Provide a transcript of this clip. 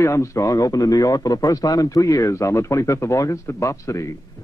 Armstrong opened in New York for the first time in 2 years on the 25th of August at Bop City.